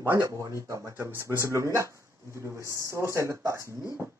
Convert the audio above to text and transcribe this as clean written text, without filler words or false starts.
Banyak berwarna hitam macam sebelum-sebelum ni lah. Into the Verse. So saya letak sini.